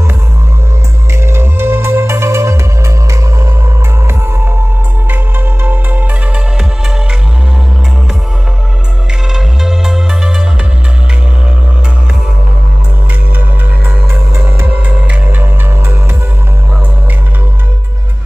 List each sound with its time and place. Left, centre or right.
1.2 s music: right
5.1 s music: right
9.3 s music: centre
14.3 s music: right
14.7 s pulse: right